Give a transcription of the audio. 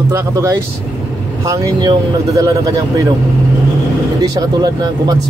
Truck to guys, hangin yung nagdadala ng kanyang preno. Hindi siya katulad ng Komatsu.